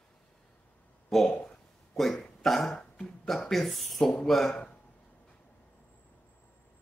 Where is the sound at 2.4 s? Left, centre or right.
Centre.